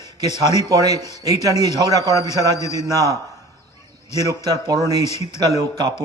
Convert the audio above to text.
কে শাড়ি পরে, এইটা নিয়ে ঝগড়া করার বিষয় রাজনীতি না। যে লোকটার পরনে এই শীতকালেও কাপড়।